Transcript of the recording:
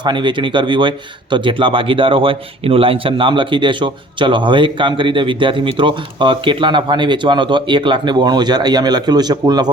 નફાની વેચણી કરવી હોય તો જેટલા ભાગીદારો હોય એનું લાઇનસર નામ લખી દેશો. ચલો, હવે એક કામ કરી દે વિદ્યાર્થી મિત્રો, કેટલા નફાને વેચવાનો? તો 1,92,000 અહીંયા મેં લખેલું છે. કુલ નફો.